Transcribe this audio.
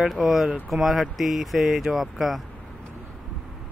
और कुमारहट्टी से जो आपका।